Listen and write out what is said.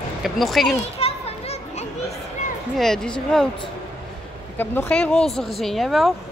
Ik heb nog geen... Ik hou van rood en die is rood. Ja, die is rood. Ik heb nog geen roze gezien, jij wel?